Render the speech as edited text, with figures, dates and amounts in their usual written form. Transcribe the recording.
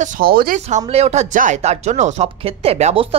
সহজেই সামলে ওঠা যায় তার জন্য সব ক্ষেত্রে ব্যবস্থা।